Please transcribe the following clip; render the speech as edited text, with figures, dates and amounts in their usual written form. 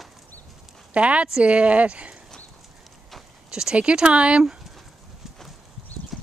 That's it. Just take your time.